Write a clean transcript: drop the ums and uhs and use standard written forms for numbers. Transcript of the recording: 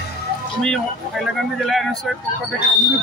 আমি হাইলাকান্দি জেলা এনএসইউআইয়ের পক্ষ থেকে অনুরোধ।